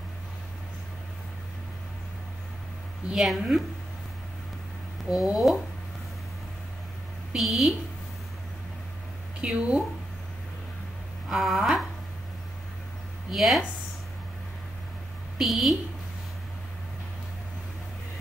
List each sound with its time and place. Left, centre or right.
3.2 s speech: centre
5.1 s speech: centre
7.3 s speech: centre
9.4 s speech: centre
11.2 s speech: centre
13.3 s speech: centre
15.3 s speech: centre